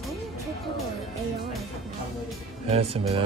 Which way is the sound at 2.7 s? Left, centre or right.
Centre.